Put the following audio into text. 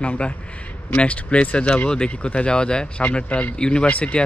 আমরা নেক্সট প্লেসে যাব, দেখি কোথায় যাওয়া যায়। সামনে একটা ইউনিভার্সিটি।